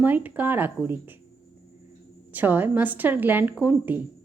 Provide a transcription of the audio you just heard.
কার আকরিক? 6, master gland কোনটি?